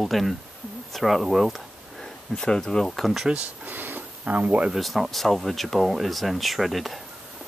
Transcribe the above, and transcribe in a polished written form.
In throughout the world, in third world countries, and whatever's not salvageable is then shredded.